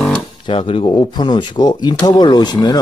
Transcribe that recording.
자, 그리고 off 놓으시고 인터벌 놓으시면은.